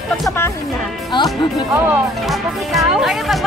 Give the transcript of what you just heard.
Pagsamahin na. Oo. Tapos ikaw? Ay, pag